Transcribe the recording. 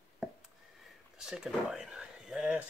The second line. Yes.